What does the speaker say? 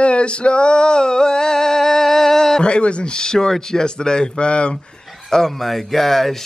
Ray was in shorts yesterday, fam. Oh my gosh.